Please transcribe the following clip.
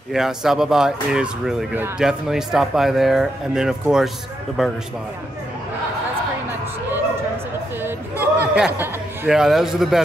Yeah, Sababa is really good. Yeah. Definitely stop by there. And then, of course, the burger spot. Yeah. That's pretty much it in terms of the food. Yeah, those are the best.